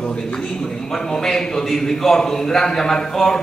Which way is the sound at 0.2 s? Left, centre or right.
Centre.